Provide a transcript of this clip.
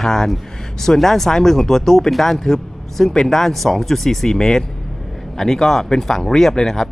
คาน ส่วนด้านซ้ายมือของตัวตู้เป็นด้านทึบ ซึ่งเป็นด้าน 2.44 เมตร อันนี้ก็เป็นฝั่งเรียบเลยนะครับ